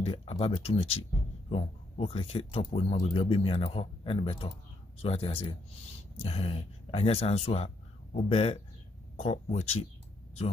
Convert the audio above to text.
De aba bɛto n'akyi. So wo click top wɔ no mu a, baabi a wobɛmia no hɔ ɛna bɛtɔ so, ate aseɛ. Anyɛ saa nso a, wobɛkɔ w'akyi. So.